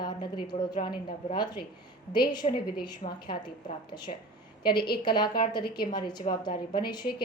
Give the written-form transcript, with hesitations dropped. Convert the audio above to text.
નગરી વડોદરાની નવરાત્રિ દેશ અને વિદેશમાં ખ્યાતિ પ્રાપ્ત છે, ત્યારે એક કલાકાર તરીકે મારી જવાબદારી બને છે કે